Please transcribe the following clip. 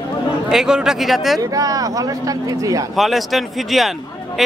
এই গরুটা কি জাতের? এটা হলস্টাইন ফ্রিজিয়ান। Holstein Friesian.